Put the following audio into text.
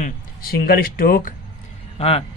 Single stroke. हाँ।